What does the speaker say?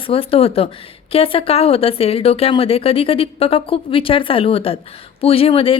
अस्वस्थ होतं की असं का होत असेल. डोक्यामध्ये कधी कधी बघा खूप विचार चालू होतात. पूजेमध्ये.